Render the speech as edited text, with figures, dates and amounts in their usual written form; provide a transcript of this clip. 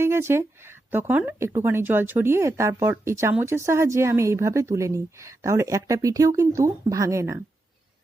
গেছে তখন একটুখানি জল ছড়িয়ে তারপর এই চামচের সাহায্যে আমি এইভাবে তুলে নিই, তাহলে একটা পিঠেও কিন্তু ভাঙে না।